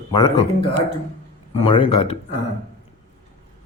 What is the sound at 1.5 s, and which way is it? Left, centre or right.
Speech, centre.